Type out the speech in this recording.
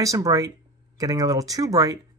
Nice and bright, getting a little too bright.